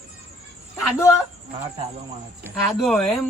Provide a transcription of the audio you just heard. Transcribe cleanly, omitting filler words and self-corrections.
સાદો? હા, ઠાલો માણસ છે. સાદો એમ.